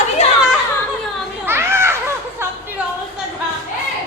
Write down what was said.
সবটির অবস্থা যা।